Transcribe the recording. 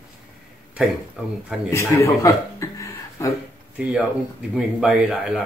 Thỉnh ông Phan Nhật Nam lên đây. Thì ông mình bày lại là.